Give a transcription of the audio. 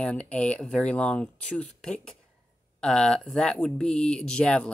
And a very long toothpick. That would be Javlyn.